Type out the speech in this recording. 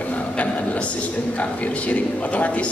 Kenalkan adalah sistem kafir syirik otomatis.